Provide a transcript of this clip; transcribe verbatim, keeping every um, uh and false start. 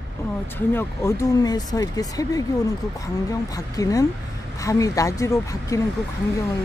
어, 저녁 어둠에서 이렇게 새벽이 오는 그 광경 바뀌는, 밤이 낮으로 바뀌는 그 광경을.